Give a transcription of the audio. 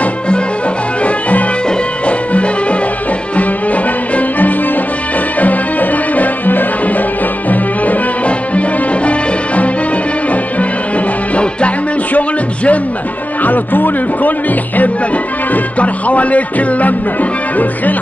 لو تعمل شغل بذمة على طول الكل يحبك، تكتر حواليك اللمة والخير.